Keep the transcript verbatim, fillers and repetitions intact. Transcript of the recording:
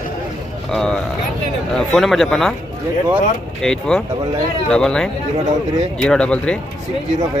ఆ, phone number చెప్పనా? Eight four Eight four double nine double nine zero double three zero double three six zero five.